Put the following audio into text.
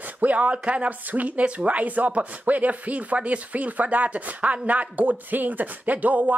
Where all kind of sweetness rise up, where they feel for this, feel for that, and not good things. They don't want.